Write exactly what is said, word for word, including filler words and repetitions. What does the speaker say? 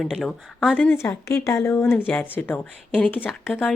ഉണ്ടല്ലോ, അതിന്ന് ചക്ക ഇട്ടാലോ എന്ന് വിചാരിച്ചിട്ടോ. എനിക്ക് ചക്ക.